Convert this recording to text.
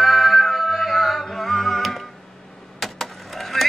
They are one.